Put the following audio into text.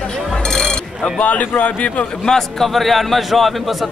Baldi propi, más kabuverdianu, más joven pa